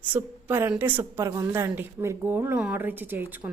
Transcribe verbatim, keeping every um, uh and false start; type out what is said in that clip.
Super అంటే సూపర్గా ఉందండి. మీరు గోల్డ్లో ఆర్డర్ ఇచ్చి చేయించుకున్నారు.